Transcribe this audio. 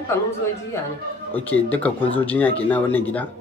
Mun zo jiya ne. Ok, duka kun zo jinya kenan wannan gida?